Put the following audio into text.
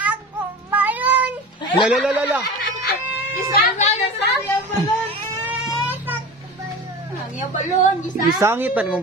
La la la la la. Ang balon, Isangit pa nimong.